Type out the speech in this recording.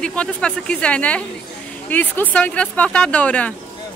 De quantas peças quiser, né? E excursão em transportadora.